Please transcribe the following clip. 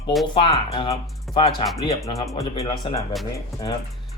โป๊ฝ้านะครับ ฝ้าฉาบเรียบนะครับ ก็จะเป็นลักษณะแบบนี้นะครับ